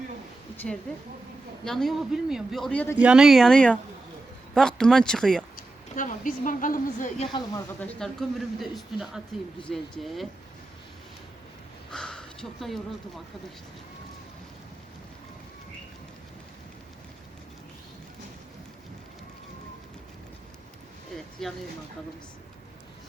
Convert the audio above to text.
İçeride. Yanıyor mu bilmiyorum. Bir oraya da Yanıyor yanıyor. Bak duman çıkıyor. Tamam, biz mangalımızı yakalım arkadaşlar. Kömürümü de üstüne atayım güzelce. Çok da yoruldum arkadaşlar. Evet, yanıyor mangalımız.